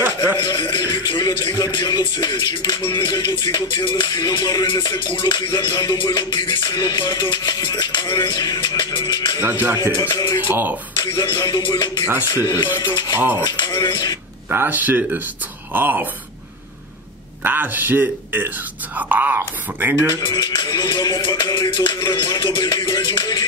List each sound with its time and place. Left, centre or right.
0.0 s music: right
0.4 s music: left
9.4 s speech: right
10.1 s speech: left
10.5 s speech: right
11.0 s music: left
12.4 s music: left
12.8 s speech: left
13.4 s music: left
14.5 s speech: right
17.4 s speech: right
20.2 s music: left